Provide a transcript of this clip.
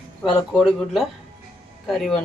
ఇవాళ కోడిగుడ్ల కర్రీ.